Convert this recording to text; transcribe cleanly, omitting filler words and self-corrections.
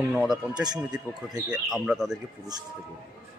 নওদা পঞ্চায়েত সমিতির পক্ষ থেকে আমরা তাদেরকে পুরস্কৃত করব।